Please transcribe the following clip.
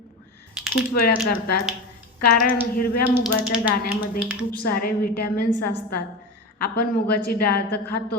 खूप वेळा करतात, कारण हिरव्या मुगाच्या दाण्यामध्ये खूप सारे व्हिटॅमिन्स असतात. आपण मुगाची डाळ तर खातो.